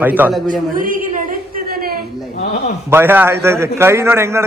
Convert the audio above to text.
ಆಯ್ತಾ? ಭಯ ಆಯ್ತೈತೆ. ಕೈ ನೋಡಿ ಹೆಂಗ್.